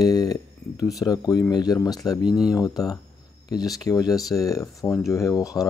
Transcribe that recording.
दूसरा कोई मेजर मसला भी नहीं होता कि जिसकी वजह से फ़ोन जो है वो ख़राब।